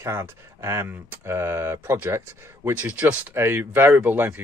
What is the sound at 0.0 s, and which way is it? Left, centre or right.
Speech, right.